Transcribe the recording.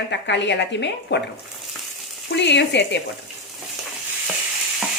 தக்காளி எல்லாத்தையுமே போட்டுருவோம். புளியையும் சேர்த்தே போட்டுருவோம்.